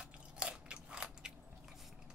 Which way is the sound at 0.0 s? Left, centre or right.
Centre.